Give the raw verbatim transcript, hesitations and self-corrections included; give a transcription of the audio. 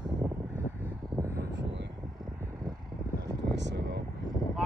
Hopefully, after I set up.